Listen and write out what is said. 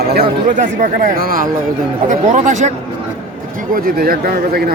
কেন দূরে যাচ্ছি বা কেন? না না, আল্লাহ বলতে। আচ্ছা, গরত আসে। কি করছি, এক দামে বেচা কিনা।